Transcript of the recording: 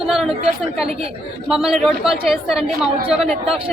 ఉద్దేశం కలిగి మమ్మల్ని రోడ్డు పాలు చేస్తారండి. మా ఉద్యోగం నిర్దాక్షిణ్యంగా.